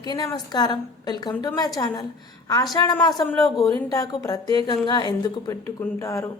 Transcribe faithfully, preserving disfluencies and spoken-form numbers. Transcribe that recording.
నమస్కారం, welcome to my channel. ఆషాఢ మాసంలో గోరింటాకు ప్రత్యేకంగా ఎందుకు పెట్టుకుంటారు?